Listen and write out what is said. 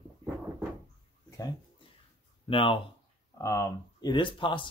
Okay. Now, it is possible.